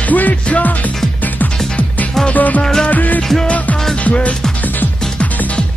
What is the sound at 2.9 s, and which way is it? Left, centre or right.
Music, left.